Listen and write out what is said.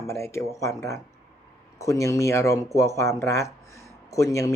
อะไรเกี่ยวกับความรัก คุณยังมีอารมณ์กลัวความรัก คุณยัง